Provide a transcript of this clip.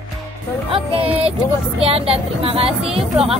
Oke, cukup sekian dan terima kasih vlog.